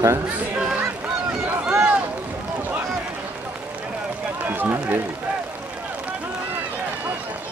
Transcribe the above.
Pass. He's not heavy.